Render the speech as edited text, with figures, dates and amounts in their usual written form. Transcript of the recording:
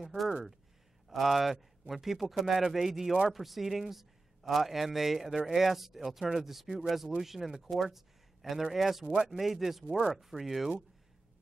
Heard. When people come out of ADR proceedings and they're asked, alternative dispute resolution in the courts, and they're asked what made this work for you,